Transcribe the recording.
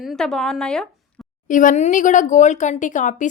ఎంత బాగున్నాయో. ఇవన్నీ కూడా గోల్డ్ కంటి కాపీస్.